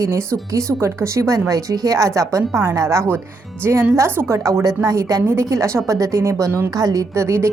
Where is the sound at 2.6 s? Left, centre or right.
Right.